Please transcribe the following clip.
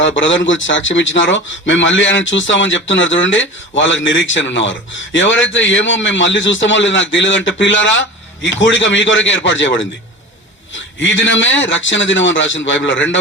Brother గురించి సాక్ష్యం ఇచ్చినారో, మేము మళ్ళీ ఆయన చూస్తామని చెప్తున్నారు చూడండి, వాళ్ళకి నిరీక్షణ ఉన్నవారు. ఎవరైతే ఏమో మేము మళ్ళీ చూస్తామో లేదో నాకు తెలియదు అంటే, ప్రియులారా, ఈ కూడిక మీ కొరకు ఏర్పాటు చేయబడింది. ఈ దినమే రక్షణ దినం అని రాసిన బైబిల్లో. రెండవ.